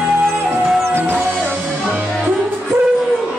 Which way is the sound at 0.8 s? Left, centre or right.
Right.